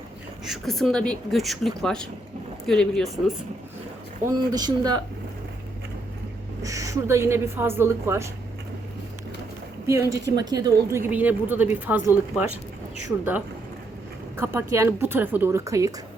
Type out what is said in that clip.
Şu kısımda bir göçüklük var. Görebiliyorsunuz. Onun dışında şurada yine bir fazlalık var. Bir önceki makinede olduğu gibi yine burada da bir fazlalık var. Şurada. Kapak yani bu tarafa doğru kayık.